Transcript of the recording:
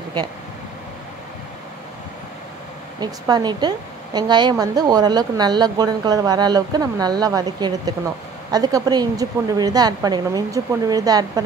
இருக்கேன். மிக்ஸ் பண்ணிவிட்டு வெங்காயம் வந்து ஓரளவுக்கு நல்லா கோல்டன் கலர் வர அளவுக்கு நம்ம நல்லா வதக்கி எடுத்துக்கணும். அதுக்கப்புறம் இஞ்சி பூண்டு விழுது ஆட் பண்ணிக்கணும். இஞ்சி பூண்டு விழுது ஆட் பண்ண.